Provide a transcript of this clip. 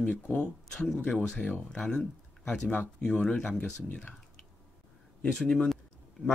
믿고 천국에 오세요 라는 마지막 유언을 남겼습니다. 예수님은